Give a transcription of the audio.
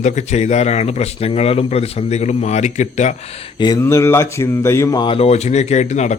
എന്തൊക്കെ ചെയ്താലാണ് പ്രശ്നങ്ങളും പ്രതിസന്ധികളും മാറിക്കിട്ടുക എന്നുള്ള ചിന്തയും ആലോചനയൊക്കെ ആയിട്ട്.